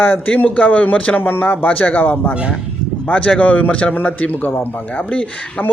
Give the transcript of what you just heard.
திமுகவை விமர்சனம் பண்ணால் பாஜகவாம்பாங்க, பாஜகவை விமர்சனம் பண்ணால் திமுகவாம்பாங்க. அப்படி நம்ம.